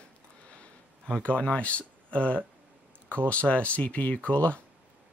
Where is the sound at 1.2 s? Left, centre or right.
Left.